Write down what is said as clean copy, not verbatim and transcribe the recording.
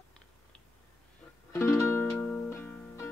(no speech)